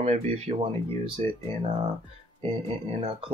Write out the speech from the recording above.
Maybe if you want to use it in a